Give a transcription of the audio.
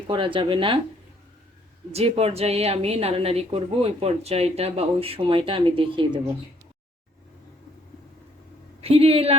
করা যাবে না। যে পর্যায়ে আমি নাড়ানাড়ি করব ওই পর্যায়টা বা ওই সময়টা আমি দেখিয়ে দেব। ফিরে এলাম।